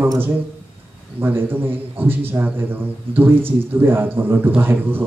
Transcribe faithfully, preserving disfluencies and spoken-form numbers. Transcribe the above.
चाहिँ मैले एकदमै खुसी साथ एकदमै दुवै चिज दुवै हातमा लड्डु पाएको।